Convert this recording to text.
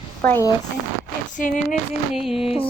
Bayız. Hep senin izindeyiz.